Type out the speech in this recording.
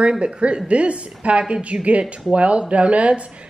But this package, you get 12 donuts.